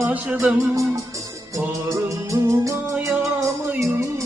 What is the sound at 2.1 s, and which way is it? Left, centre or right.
Music, right.